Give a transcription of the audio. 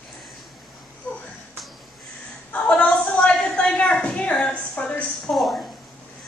I would also like to thank our parents for their support.